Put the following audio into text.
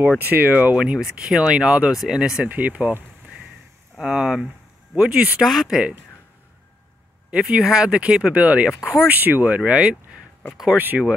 War II, when he was killing all those innocent people. Would you stop it? If you had the capability? Of course you would, right? Of course you would.